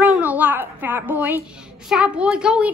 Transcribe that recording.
Grown a lot, fat boy. Fat boy, go eat.